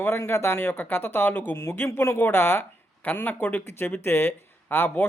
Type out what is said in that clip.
వివరంగా దాని యొక్క కథ తాలూకు ముగింపును కూడా కన్న కొడుకు చెబితే ఆ.